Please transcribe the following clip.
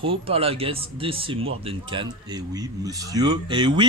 Par la Guess DC Mordenkainen. Et oui, monsieur, et oui.